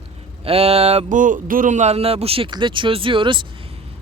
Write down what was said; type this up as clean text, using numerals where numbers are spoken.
Bu durumlarını bu şekilde çözüyoruz.